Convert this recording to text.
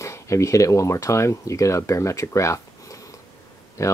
If you hit it one more time, you get a barometric graph. Now,